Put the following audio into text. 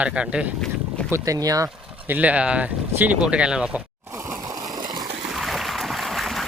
இருக்கான்ட்டு. உப்பு தண்ணியா இல்லை சீனி போட்டுருக்காங்களான்னு பார்ப்போம்.